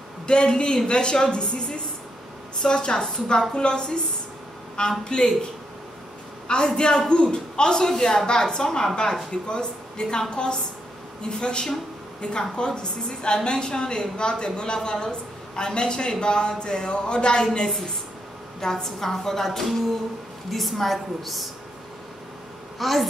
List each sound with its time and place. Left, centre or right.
0.3 s a woman's voice: left
5.0 s speech: left
6.4 s a man's voice: left
18.6 s a woman's voice: centre
22.8 s a woman's voice: centre